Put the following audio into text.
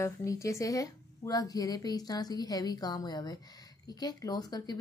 नीचे से है, पूरा घेरे पे इस तरह से ये हैवी काम होया हुआ है, ठीक है। क्लोज करके।